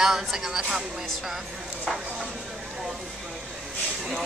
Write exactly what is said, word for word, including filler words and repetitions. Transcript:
Balancing on the top of my straw.